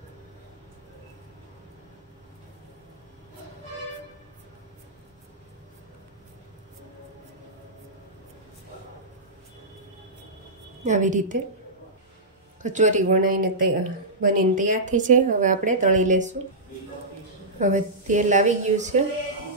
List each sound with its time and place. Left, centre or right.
10.8 s speech: right
12.6 s speech: right
17.6 s speech: right